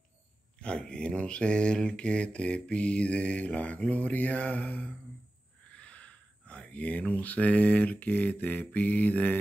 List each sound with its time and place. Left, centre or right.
0.6 s mantra: centre
5.7 s speech: left